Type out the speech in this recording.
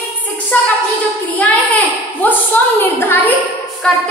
शिक्षक अपनी जो क्रियाएं हैं वो स्वयं निर्धारित करते।